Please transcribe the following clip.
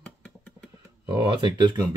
Oh, I think this is going to